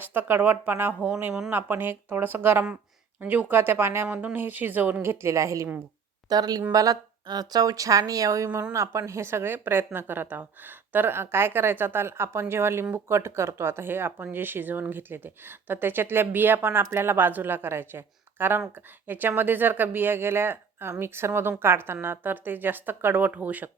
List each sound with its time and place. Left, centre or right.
0.0 s speech: right
6.2 s speech: right
6.6 s a woman's voice: right